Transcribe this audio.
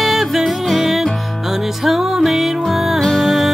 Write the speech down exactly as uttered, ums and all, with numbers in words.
Living on his homemade wine.